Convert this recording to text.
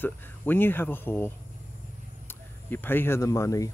That when you have a whore, you pay her the money.